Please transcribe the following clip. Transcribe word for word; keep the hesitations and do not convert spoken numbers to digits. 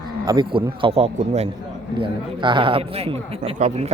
เอาไปขุนเขาคอขุนไว้เลี้ยงครับ ขอบคุณ